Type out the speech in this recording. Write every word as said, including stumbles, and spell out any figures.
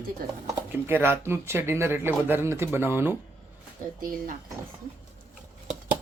નથી કરવાનું. કેમ કે રાતનું જ છે ડિનર, એટલે વધારે નથી બનાવવાનું. તો તેલ નાખીશું.